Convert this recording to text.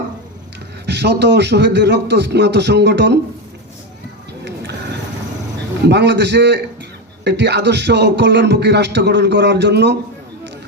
শত শহীদের রক্তস্নাত সংগঠন বাংলাদেশে একটি আদর্শ ও কল্যাণমুখী রাষ্ট্র গঠন করার জন্য।